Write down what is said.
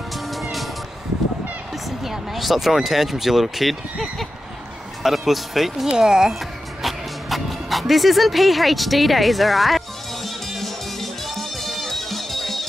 Listen here, mate. Stop throwing tantrums, you little kid. Platypus feet. Yeah. This isn't PhD days, alright?